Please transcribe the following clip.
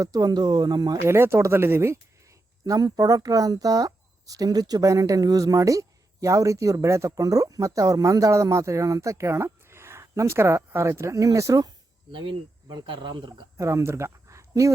ಇವತ್ತು ಒಂದು ನಮ್ಮ ಎಲೆ ತೋಟದಲ್ಲಿದ್ದೀವಿ. ನಮ್ಮ ಪ್ರಾಡಕ್ಟ್ಗಳಂತ ಸ್ಟಿಮ್ರಿಚ್ ಬಯೋನೈಂಟೈನ್ ಯೂಸ್ ಮಾಡಿ ಯಾವ ರೀತಿ ಇವ್ರು ಬೆಳೆ ತಕ್ಕೊಂಡ್ರು ಮತ್ತು ಅವ್ರ ಮನದಾಳದ ಮಾತು ಹೇಳೋಣ ಅಂತ ಕೇಳೋಣ. ನಮಸ್ಕಾರ ರೈತರೆ, ನಿಮ್ಮ ಹೆಸರು? ನವೀನ್ ಬಣಕಾರ್, ರಾಮದುರ್ಗ. ರಾಮದುರ್ಗ. ನೀವು.